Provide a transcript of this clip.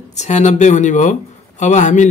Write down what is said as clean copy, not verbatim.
96 हुने भयो। अब हामी।